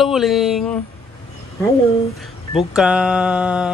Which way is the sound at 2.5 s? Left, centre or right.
Centre.